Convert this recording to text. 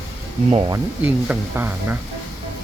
หมอนอิงต่างๆนะ